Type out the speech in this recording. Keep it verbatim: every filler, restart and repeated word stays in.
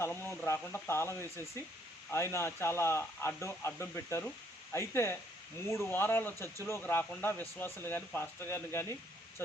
స్థలంలో రాకుండా తాళం వేసేసి ఆయన చాలా అడ్డం అడ్డం పెట్టారు. అయితే మూడు వారాలు చర్చిలోకి రాకుండా విశ్వాసులు కానీ పాస్టర్ గారిని కానీ.